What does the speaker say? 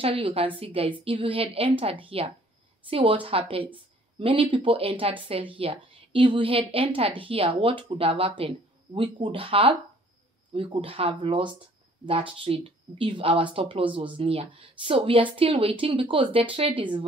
You can see, guys, if you had entered here, see what happens. Many people entered sell here. If we had entered here, what could have happened? We could have lost that trade if our stop loss was near. So we are still waiting because the trade is